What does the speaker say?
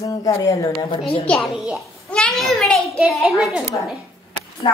നിങ്ങൾക്ക് അറിയാലോ, ഞാൻ പഠിപ്പിച്ചിട്ടുണ്ടല്ലോ. എനിക്കറിയാം. ഞാൻ ഇവിടെ.